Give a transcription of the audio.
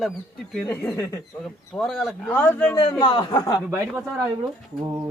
పుట్టి పెరిగి ఒక పోరగాళ్ళకి అవసరం లేదు మావ. నువ్వు బయటకు వస్తావా ఇప్పుడు?